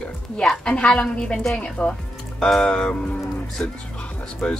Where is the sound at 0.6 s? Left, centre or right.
Centre.